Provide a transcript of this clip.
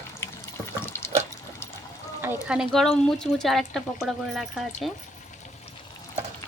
আর এখানে গরম মুচমুচে আর একটা পকোড়া করে রাখা আছে।